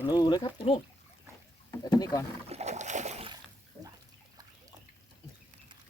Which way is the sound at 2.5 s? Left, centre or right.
Right.